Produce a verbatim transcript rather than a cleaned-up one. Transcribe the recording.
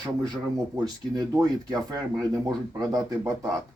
Що ми жремо польські недоїдки, а фермери не можуть продати батат.